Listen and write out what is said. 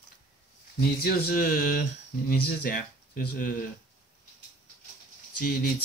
你是怎样？就是记忆力。